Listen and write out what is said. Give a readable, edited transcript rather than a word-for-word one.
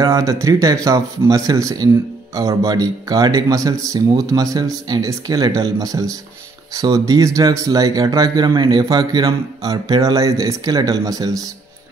There are the three types of muscles in our body: cardiac muscles, smooth muscles and skeletal muscles. So these drugs like atracurium and apacurum are paralyze the skeletal muscles.